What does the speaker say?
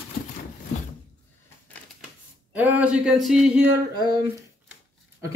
As you can see here,